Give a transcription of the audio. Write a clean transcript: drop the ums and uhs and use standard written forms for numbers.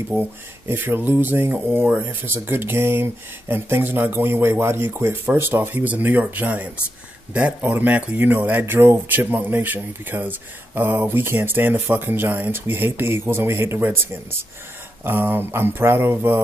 People, if you're losing or if it's a good game and things are not going your way, why do you quit? First off, he was a New York Giants. That automatically, you know, that drove Chipmonk Nation because we can't stand the fucking Giants. We hate the Eagles and we hate the Redskins. I'm proud of